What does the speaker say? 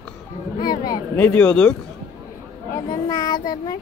Evet. Ne diyorduk? Yarın ağzını.